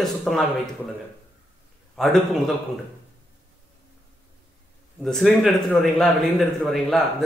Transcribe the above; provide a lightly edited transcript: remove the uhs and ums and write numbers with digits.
சுத்தமாக வைத்துக் கொள்ளுங்கள். அடுப்பு முதல் கொண்டு இந்த சிலிண்டர் எடுத்துட்டு வர்றீங்களா, வெளியிருந்து எடுத்துட்டு வர்றீங்களா, இந்த